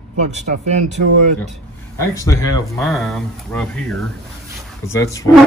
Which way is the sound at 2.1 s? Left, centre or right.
Centre.